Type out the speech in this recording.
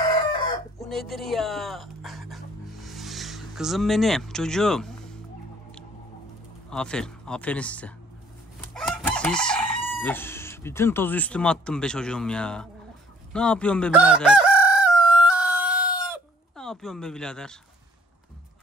Bu nedir ya? Kızım benim, çocuğum. Aferin, aferin size. Siz, öf, bütün tozu üstüme attım be çocuğum ya. Ne yapıyorsun be birader? Ne yapıyorsun be birader?